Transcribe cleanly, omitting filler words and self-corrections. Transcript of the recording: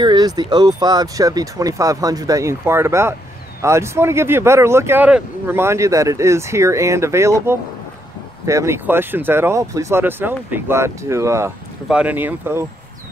Here is the 05 Chevy 2500 that you inquired about. I just want to give you a better look at it and remind you that it is here and available. If you have any questions at all, please let us know. Be glad to provide any info.